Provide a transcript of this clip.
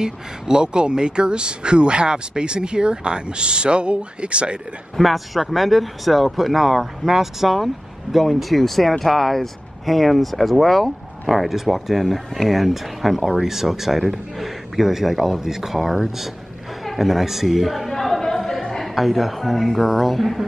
Local makers who have space in here. I'm so excited. Masks recommended, so we're putting our masks on, going to sanitize hands as well. All right, just walked in and I'm already so excited because I see like all of these cards and then I see Idahome Girl.